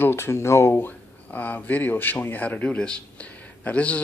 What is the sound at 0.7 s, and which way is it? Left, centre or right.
Speech, left.